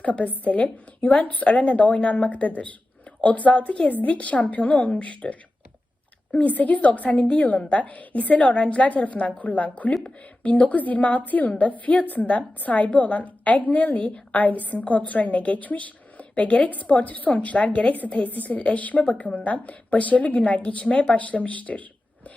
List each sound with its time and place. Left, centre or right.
0.0 s a woman's voice: left
7.2 s a woman's voice: left
7.8 s a woman's voice: left
19.4 s a woman's voice: left